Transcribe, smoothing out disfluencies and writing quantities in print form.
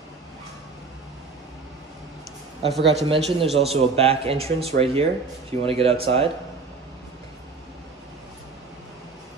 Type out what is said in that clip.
I forgot to mention there's also a back entrance right here if you want to get outside.